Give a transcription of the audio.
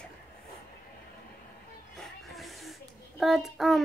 But